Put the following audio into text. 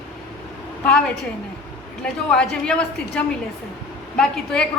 ભાવે છે એને. એટલે જો આજે વ્યવસ્થિત જમી લેશે, બાકી તો એક.